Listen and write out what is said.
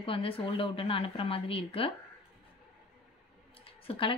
வந்து சோல்ட் அவுட்டுன்னு அனுப்புகிற மாதிரி இருக்குது. ஸோ.